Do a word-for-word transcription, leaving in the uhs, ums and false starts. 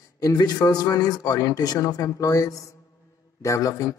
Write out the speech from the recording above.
In which first one is orientation of employees, developing